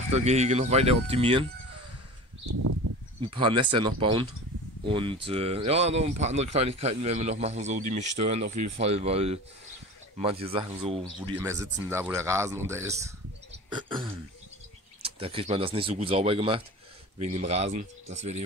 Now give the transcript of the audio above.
Gehege noch weiter optimieren. Ein paar Nester noch bauen. Und ja, noch ein paar andere Kleinigkeiten werden wir noch machen, so die mich stören auf jeden Fall, weil manche Sachen so, wo die immer sitzen, da wo der Rasen unter ist, da kriegt man das nicht so gut sauber gemacht, wegen dem Rasen. Das werde ich